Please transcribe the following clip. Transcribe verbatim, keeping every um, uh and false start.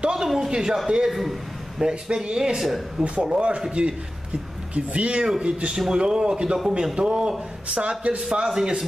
Todo mundo que já teve, né, experiência ufológica, que, que, que viu, que testemunhou, que documentou, sabe que eles fazem esse